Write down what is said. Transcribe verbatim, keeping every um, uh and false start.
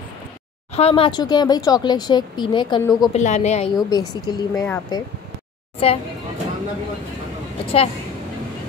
हम आ चुके हैं भाई चॉकलेट शेक पीने, कन्नू को पिलाने आई हूँ बेसिकली मैं यहाँ पे। अच्छा अच्छा है।